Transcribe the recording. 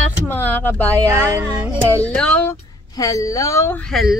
Mga kabayan. Hello, hello, hello.